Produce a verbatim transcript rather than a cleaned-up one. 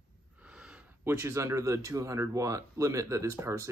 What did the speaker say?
which is under the two hundred watt limit that this power station.